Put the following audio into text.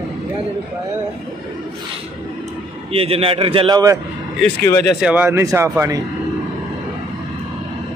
ये जनरेटर चला हुआ है, इसकी वजह से आवाज़ नहीं साफ आनी।